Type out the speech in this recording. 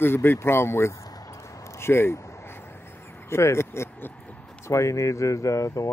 There's a big problem with shade. Shade. That's why you needed the one.